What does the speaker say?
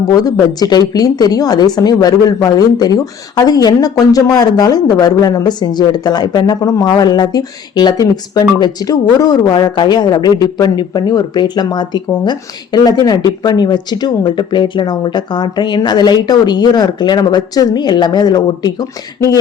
போது பஜ்ஜி டைப்லேயும் தெரியும், அதே சமயம் வறுவல் மாதிரியும் தெரியும். அதுக்கு எண்ணெய் கொஞ்சமாக இருந்தாலும் இந்த வறுவலை நம்ம செஞ்சு எடுத்தலாம். இப்போ என்ன பண்ணும், மாவை எல்லாத்தையும் மிக்ஸ் பண்ணி வச்சுட்டு ஒரு ஒரு வாழைக்காயை அதில் அப்படியே டிப் பண்ணி ஒரு பிளேட்டில் மாற்றிக்கோங்க. எல்லாத்தையும் நான் டிப் பண்ணி வச்சுட்டு உங்கள்கிட்ட பிளேட்டில் நான் உங்கள்கிட்ட காட்டுறேன். என்ன அது லைட்டாக ஒரு ஈரம் இருக்கு இல்லையா, நம்ம வச்சதுமே எல்லாமே அதில் ஒட்டிக்கும். நீங்கள்